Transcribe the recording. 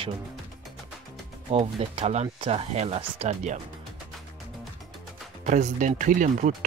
Of the Talanta Hela Stadium. President William Ruto.